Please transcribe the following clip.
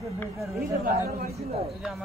এই।